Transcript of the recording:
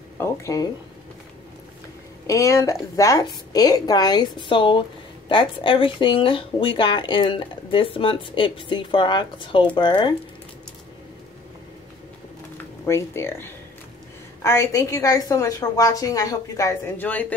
Okay. And that's it, guys. So that's everything we got in this month's Ipsy for October. Right there. All right, thank you guys so much for watching. I hope you guys enjoyed this.